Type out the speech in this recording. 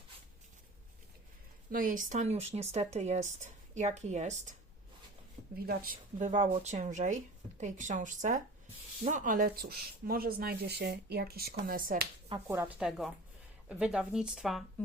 No jej stan już niestety jest jaki jest. Widać, bywało ciężej tej książce. No ale cóż, może znajdzie się jakiś koneser akurat tego wydawnictwa.